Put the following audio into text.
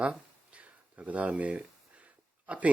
자, 그 다음에 앞에.